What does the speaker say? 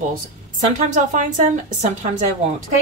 Sometimes I'll find some, sometimes I won't. Okay.